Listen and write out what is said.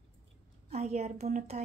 Agar buni.